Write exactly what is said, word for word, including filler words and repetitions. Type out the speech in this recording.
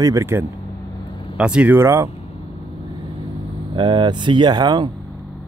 بركان غاسي ذورا آه السياحة.